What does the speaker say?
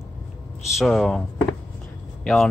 So, y'all.